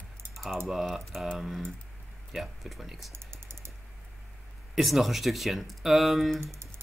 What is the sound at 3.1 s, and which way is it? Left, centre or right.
Typing, right.